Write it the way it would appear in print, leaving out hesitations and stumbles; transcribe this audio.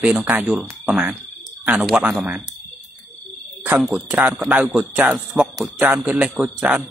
ពេលក្នុងការយល់ប្រហែលអនុវត្តបានប្រហែលខឹងក៏ច្រើនក្តៅក៏ច្រើនស្មុកក៏ច្រើនកិលេសក៏ច្រើន។